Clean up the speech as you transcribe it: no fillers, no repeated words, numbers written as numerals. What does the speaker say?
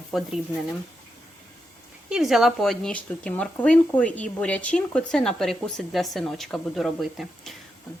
Подрібненим. І взяла по одній штуці морквинку і бурячинку. Це на перекуси для синочка буду робити.